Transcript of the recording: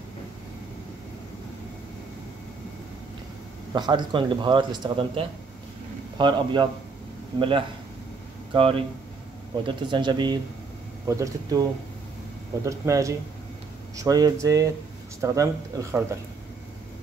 راح أعد لكم البهارات اللي استخدمتها: بهار أبيض، ملح، كاري، بودرة الزنجبيل، بودرة الثوم، بودرة ماجي، شوية زيت، واستخدمت الخردل.